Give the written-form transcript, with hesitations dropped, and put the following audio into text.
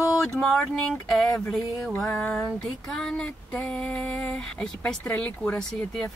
Good morning everyone, τι κάνετε; Έχει πέσει τρελή κούραση γιατί.